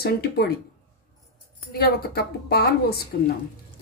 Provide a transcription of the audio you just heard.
శొంఠి పొడి. ముందుగా ఒక కప్పు పాలు పోసుకుందాం.